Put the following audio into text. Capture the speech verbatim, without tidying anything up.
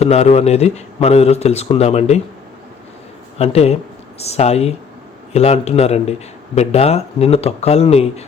అనేది మనం ఈరోజు తెలుసుకుందామండి. అంటే సాయి ఇలా అంటున్నారండి, బిడ్డ నిన్ను తొక్కాలని.